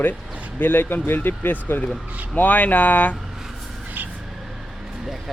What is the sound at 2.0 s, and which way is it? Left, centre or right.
Speech, right.